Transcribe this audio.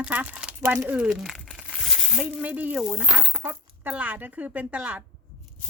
นะคะ วันอื่น ไม่ได้อยู่นะคะ เพราะตลาดก็คือเป็นตลาด